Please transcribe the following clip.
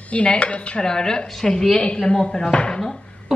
Yine göz kararı şehriye ekleme operasyonu.